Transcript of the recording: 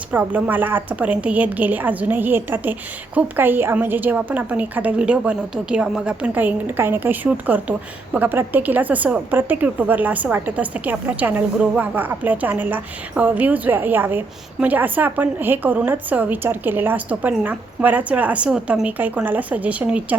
Problem मला आजपर्यंत येत गेले, अजूनही येतात ते खूप काही. म्हणजे जेव्हा पण आपण एखादा व्हिडिओ बनवतो किंवा मग आपण काही काही ना काही शूट करतो, बघा प्रत्येकीलाच असं, प्रत्येक यूट्यूबरला असं वाटत असतं की आपला चॅनल ग्रो व्हावा, आपल्या चॅनलला व्ह्यूज यावे, म्हणजे असं आपण हे करूनच विचार केलेला असतो. पण ना बऱ्याच वेळा असं होतं, मी काही कोणाला सजेशन विचार.